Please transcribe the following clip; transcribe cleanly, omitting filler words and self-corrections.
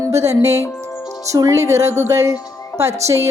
തന്നെ ചുള്ളിവിറകുകൾ പച്ചയും.